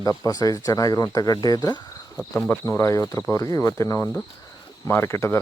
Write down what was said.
ದಪ್ಪ ಸೈಜ್ ಚೆನ್ನಾಗಿರುವಂಥ ಗಡ್ಡೆ ಇದ್ದರೆ 1950 ರೂಪಾಯಿವರೆಗೆ ಇವತ್ತಿನ ಒಂದು ಮಾರ್ಕೆಟ್ ದರ.